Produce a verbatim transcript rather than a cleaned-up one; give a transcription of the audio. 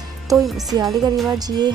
तो सियाली का रिवाज ये।